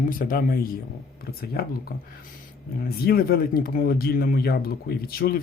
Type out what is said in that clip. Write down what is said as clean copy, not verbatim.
Чомусь Адама і Єву про це яблуко. З'їли велетні по молодільному яблуку і відчули.